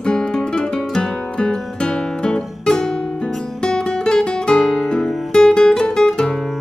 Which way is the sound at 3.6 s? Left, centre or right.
Centre.